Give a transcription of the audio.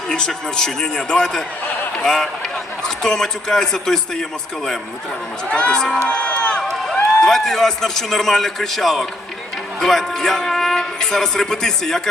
Інших навчу. Ні, ні, давайте. Хто матюкається, той стає москалем. Не треба матюкатися. Давайте я вас навчу нормальних кричалок. Давайте, я зараз репетиція. Я